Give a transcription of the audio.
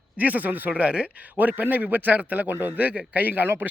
Jesus வந்து சொல்கிறாரு, ஒரு பெண்ணை விபச்சாரத்தில் கொண்டு வந்து கையும் காலும்.